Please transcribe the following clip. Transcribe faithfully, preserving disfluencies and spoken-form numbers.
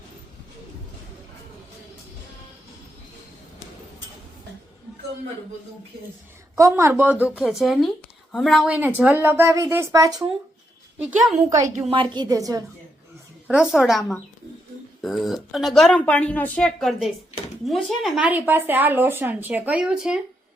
કમર બહુ દુખે છે. કમર બહુ દુખે છે એની. હમણાં હું એને જલ લગાવી દઈશ પાછું. એ ક્યાં મુકાઈ ગયું? માર કીધે જલ રસોડામાં. અને ગરમ પાણીનો શેક કરી દઈશ. હું છે ને, મારી પાસે આ લોશન છે. કયું છે?